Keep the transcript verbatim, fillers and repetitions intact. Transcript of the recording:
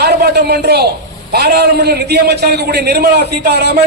ஆர்ப்பாட்டம் பண்றோம். பாராளுமன்ற நிதியமைச்சர் இருக்கக்கூடிய நிர்மலா சீதாராமன்.